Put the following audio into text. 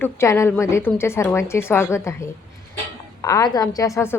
YouTube चॅनलमध्ये तुमच्या सर्वांचे स्वागत आहे. आज आमच्या सासू.